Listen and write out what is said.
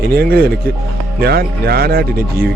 ഇനിയെങ്കിലും എനിക്ക് ഞാനായിട്ട് ഇനി ജീവിക്കണം.